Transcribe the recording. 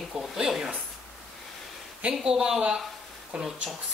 光と呼びます。偏光板はこの直